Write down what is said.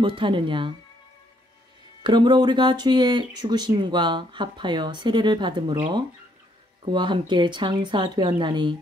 못하느냐. 그러므로 우리가 주의 죽으심과 합하여 세례를 받음으로 그와 함께 장사되었나니.